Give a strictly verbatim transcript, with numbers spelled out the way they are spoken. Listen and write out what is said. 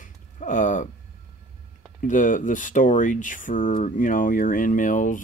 Uh, the, the storage for, you know, your end mills.